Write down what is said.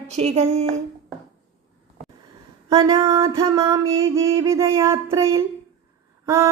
പക്ഷികൾ. അനാഥമാം ഈ ജീവിതയാത്രയിൽ.